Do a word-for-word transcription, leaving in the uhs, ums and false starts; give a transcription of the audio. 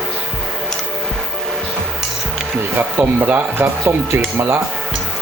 นี่ครับต้มมะระครับต้มจืดมะระ